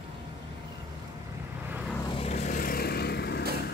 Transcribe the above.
(no speech)